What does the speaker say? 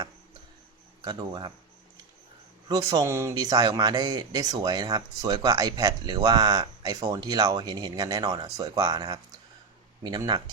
ก็ดูครับ รูปทรงดีไซน์ออกมาได้สวยนะครับ สวยกว่า iPad หรือว่า iPhone ที่เราเห็นเห็นกันแน่นอนอ่ะ สวยกว่านะครับ มีน้ำหนัก